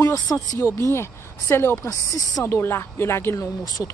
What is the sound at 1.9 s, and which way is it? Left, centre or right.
Speech, left.